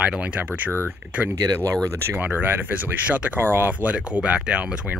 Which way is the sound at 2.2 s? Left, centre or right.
Right.